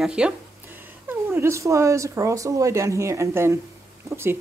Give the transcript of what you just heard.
Out here, and water just flows across all the way down here, and then, whoopsie,